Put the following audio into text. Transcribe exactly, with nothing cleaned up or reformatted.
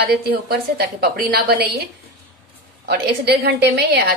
देती हूँ ऊपर से ताकि पपड़ी ना बने ये। और एक से डेढ़ घंटे में ये।